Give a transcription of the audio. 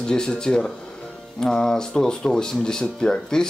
10R стоил 185 тысяч.